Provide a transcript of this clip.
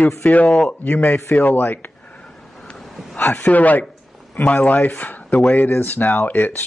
You may feel like, I feel like my life, the way it is now, it's